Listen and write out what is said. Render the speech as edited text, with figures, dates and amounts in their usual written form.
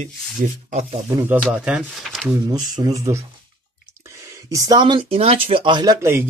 Hatta bunu da zaten duymuşsunuzdur. İslam'ın inanç ve ahlakla ilgili